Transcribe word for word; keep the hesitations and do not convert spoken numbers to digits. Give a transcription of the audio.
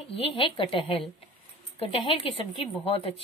ये है कटहल। कटहल की सब्जी बहुत अच्छी।